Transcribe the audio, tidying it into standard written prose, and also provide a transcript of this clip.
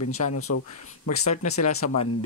Probinsyano. So mag-start na sila sa Monday.